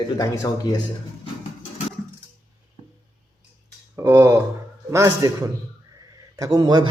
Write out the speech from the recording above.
এইটো দাঙি চাওঁ কি আছে। অ' মাছ দেখোন। তাকো মই।